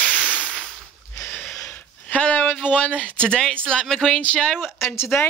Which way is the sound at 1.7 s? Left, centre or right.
Left.